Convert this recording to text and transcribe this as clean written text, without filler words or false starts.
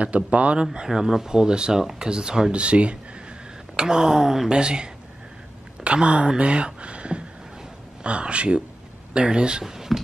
At the bottom, here, I'm going to pull this out because it's hard to see. Come on, Bessy. Come on now. Oh, shoot. There it is.